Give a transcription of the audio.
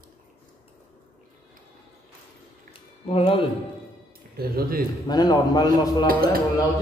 ଭଲ ଲାଗୁଛି। ଟେଷ୍ଟ ଅଛି। ମାନେ ନର୍ମାଲ ମସଲା ଭଳିଆ ଭଲ ଲାଗୁଛି।